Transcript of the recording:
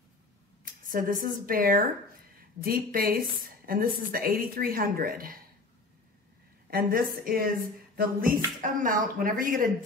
So this is Behr Deep Base, and this is the 8300. And this is the least amount. Whenever you get a